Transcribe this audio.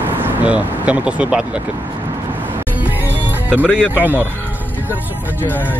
يلا كمل تصوير بعد الأكل. تمرية عمر. تقدر تصف على الجهة هاي.